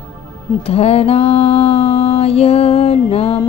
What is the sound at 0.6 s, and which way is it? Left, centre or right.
Music, left.